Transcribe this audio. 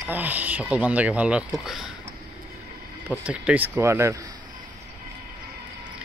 সকল বান্দাকে ভালো রাখুক। প্রত্যেকটা স্কোয়াডের।